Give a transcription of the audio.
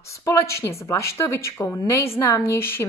Společně s Vlaštovičkou nejznámějším.